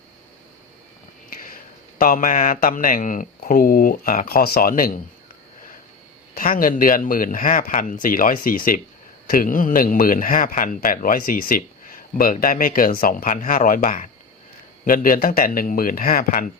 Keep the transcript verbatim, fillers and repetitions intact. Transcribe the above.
ต่อมาตำแหน่งครูคศหนึ่ง ถ้าเงินเดือน หนึ่งหมื่นห้าพันสี่ร้อยสี่สิบ ถึง หมื่นห้าพันแปดร้อยสี่สิบ เบิกได้ไม่เกิน สองพันห้าร้อย บาท เงินเดือนตั้งแต่ หมื่นห้าพัน